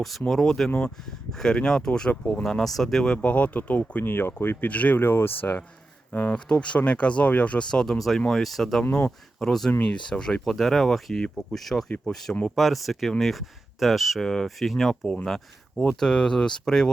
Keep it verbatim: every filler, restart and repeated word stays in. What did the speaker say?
Смородину, херня теж повна. Насадили багато, толку ніякого. І підживлювали все. Е, Хто б що не казав, я вже садом займаюся давно, розуміюся вже і по деревах, і по кущах, і по всьому. Персики в них теж е, фігня повна. От е, з приводу.